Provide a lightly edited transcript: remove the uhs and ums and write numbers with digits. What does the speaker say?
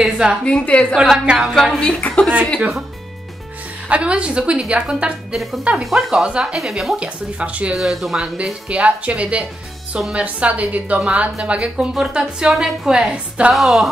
D'intesa con la camera. Amico, sì. Ecco. Abbiamo deciso quindi di raccontarvi qualcosa e vi abbiamo chiesto di farci delle domande, che ci avete sommersate di domande, ma che comportazione è questa? Oh.